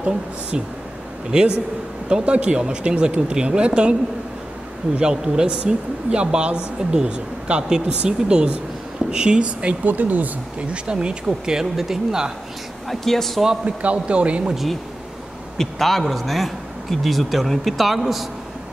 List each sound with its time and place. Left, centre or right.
1.3 s speech: centre
4.9 s speech: centre
9.9 s speech: right
10.7 s speech: right
12.8 s a man's voice: centre
13.7 s speech: right
14.5 s a man's voice: centre